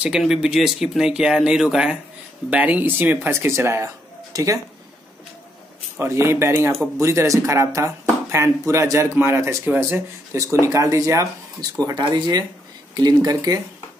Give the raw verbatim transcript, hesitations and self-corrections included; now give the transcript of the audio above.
Second भी video skip नहीं किया है, नहीं रोका है, बैरिंग इसी में फंस के चलाया, ठीक है। और यही बैरिंग आपको बुरी तरह से ख़राब था, फैन पूरा जर्क मारा था इसकी वजह से। तो इसको निकाल दीजिए आप, इसको हटा दीजिए क्लीन करके।